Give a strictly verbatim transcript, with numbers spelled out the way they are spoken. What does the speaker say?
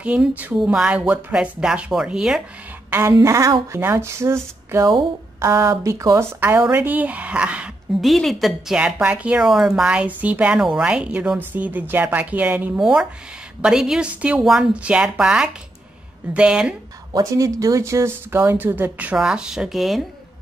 Into my WordPress dashboard here, and now now just go, uh, because I already deleted Jetpack here on my cPanel, right? You don't see the Jetpack here anymore. But if you still want Jetpack, then what you need to do is just go into the trash again.